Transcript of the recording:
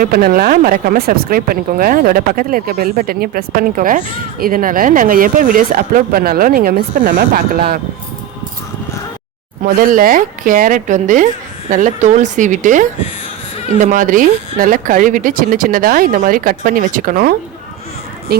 பண்ணலாம், மறக்காமல் சப்ஸ்கிரைப் பண்ணிக்கோங்க. அதோட பக்கத்தில் இருக்க பெல் பட்டனையும் ப்ரெஸ் பண்ணிக்கோங்க. இதனால் நாங்கள் எப்போ வீடியோஸ் அப்லோட் பண்ணாலும் நீங்கள் மிஸ் பண்ணாமல் பார்க்கலாம். முதல்ல கேரட் வந்து நல்லா தோல் சீவிட்டு இந்த மாதிரி நல்லா கழுவிட்டு சின்ன சின்னதாக இந்த மாதிரி கட் பண்ணி வச்சுக்கணும். நீங்கள்.